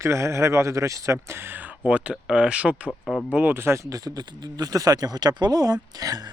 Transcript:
Гравілати, до речі, це. От, щоб було достатньо хоча б волого.